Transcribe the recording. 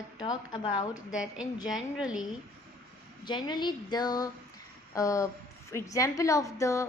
Talk about that in generally the example of the